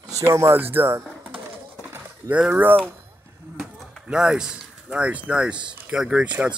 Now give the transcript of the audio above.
Show 'em how it's done. Let it roll. Nice, nice, nice. Got great shots.